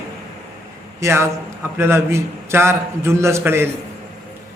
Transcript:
हे आज आपल्याला 4 जूनलाच कळेल.